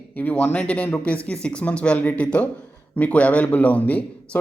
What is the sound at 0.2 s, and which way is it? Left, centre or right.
A man's voice, left.